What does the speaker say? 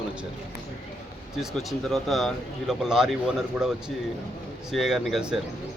వచ్చారు. తీసుకొచ్చిన తర్వాత ఈ లోపల లారీ ఓనర్ కూడా వచ్చి సిఐ గారిని కలిశారు.